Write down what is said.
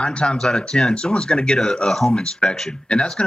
Times out of 10, someone's going to get a home inspection, and that's going